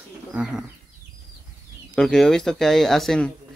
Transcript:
Ajá. Porque yo he visto que ahí hacen.